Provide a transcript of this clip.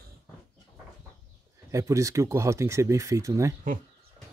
É por isso que o curral tem que ser bem feito, né?